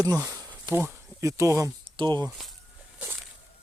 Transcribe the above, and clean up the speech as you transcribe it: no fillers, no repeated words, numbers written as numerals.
Видно по итогам того.